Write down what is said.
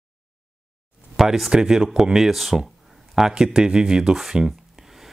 Para escrever o começo, há que ter vivido o fim.